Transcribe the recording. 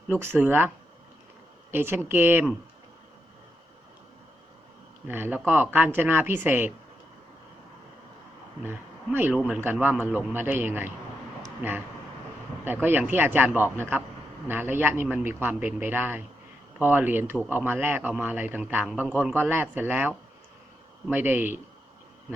ลูกเสือ เอเชียนเกม นะแล้วก็กาญจนาภิเษก นะไม่รู้เหมือนกันว่ามันหลงมาได้ยังไง นะ แต่ก็อย่างที่อาจารย์บอกนะครับนะระยะนี้มันมีความเป็นไปได้ เพราะเหรียญถูกเอามาแลกเอามาอะไรต่างๆ บางคนก็แลกเสร็จแล้ว ไม่ได้